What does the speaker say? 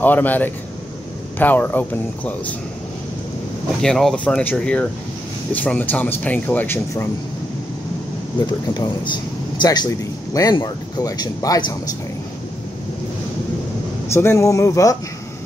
Automatic power open and close. Again, all the furniture here is from the Thomas Payne collection from Lippert Components. It's actually the Landmark collection by Thomas Payne. So then we'll move up.